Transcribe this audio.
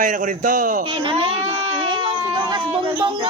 Ay, ako dito. Kay nami, ingon siguro mas bongbong.